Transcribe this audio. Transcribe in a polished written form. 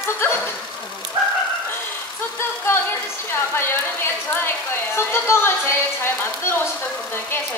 소뚜껑 해주시면 아마 여름이가 좋아할 거예요. 소뚜껑을 제일 잘 만들어 오시는 분들께 저희.